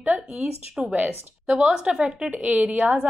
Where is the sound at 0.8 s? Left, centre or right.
Right.